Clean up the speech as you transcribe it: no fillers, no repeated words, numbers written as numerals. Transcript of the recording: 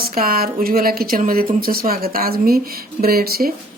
नमस्कार, उज्ज्वला किचनमध्ये तुमचं स्वागत. आज मी ब्रेडचे